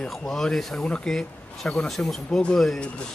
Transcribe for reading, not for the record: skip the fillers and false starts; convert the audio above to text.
Jugadores, algunos que ya conocemos un poco de